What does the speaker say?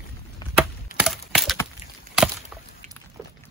(no speech)